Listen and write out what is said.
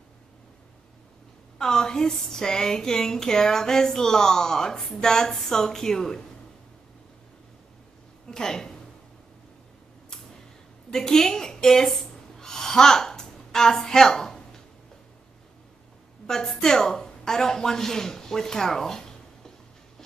Oh, he's taking care of his locks. That's so cute. Okay. The king is hot as hell. But still, I don't want him with Carol.